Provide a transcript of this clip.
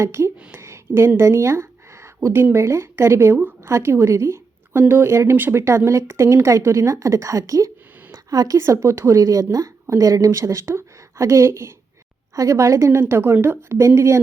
ಹಾಕಿ, ಇದೇನು ಧನಿಯಾ, ಉದ್ದಿನಬೇಳೆ, ಕರಿಬೇವು ಹಾಕಿ ಹುರಿರಿ. ಒಂದು 2 ನಿಮಿಷ ಬಿಟ್ಟಾದಮೇಲೆ ತೆಂಗಿನಕಾಯಿ ತುರಿನ ಅದಕ್ಕೆ ಹಾಕಿ ಹಾಕಿ ಸ್ವಲ್ಪ ಹೊತ್ತು ಹುರಿರಿ ಅದನ್ನ ಒಂದು 2 ನಿಮಿಷದಷ್ಟು. ಹಾಗೆ ಹಾಗೆ ಬಾಳೆದಿಂಡನ್ನು ತಗೊಂಡು ಅದು ಬೆಂದಿದೆಯಾ.